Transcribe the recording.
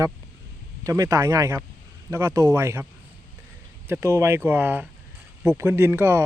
ครับ จะไม่ตายง่ายครับ แล้วก็โตไวครับ จะโตไวกว่าปลูกพื้นดินก็